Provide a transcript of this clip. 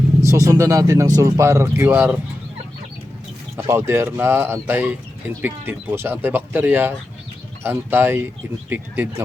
Susundan natin ng Sulfur QR na powder na anti-infective po sa antibacteria, anti-infective na.